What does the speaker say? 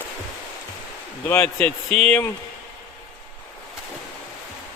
27.